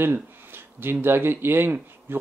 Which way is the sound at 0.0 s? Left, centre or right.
Right.